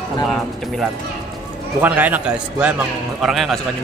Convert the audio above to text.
Sama cemilan. Bukan gak enak guys, gue emang orangnya nggak suka.